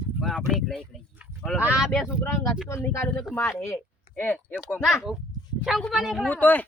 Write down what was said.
પણ આપણે એકલા એકલા જઈએ. અલગ. આ બે છોકરાને ગાતી તો નીકાળ્યું ને કે મારે. એ એક કામ ના. કર. શંકુભાઈ. હું તો.